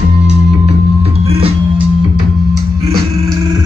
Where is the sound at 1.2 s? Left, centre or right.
Centre.